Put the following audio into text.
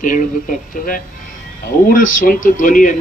ಹೇಳಬೇಕಾಗ್ತದೆ. ಅವರ ಸ್ವಂತ ಧ್ವನಿಯನ್ನು.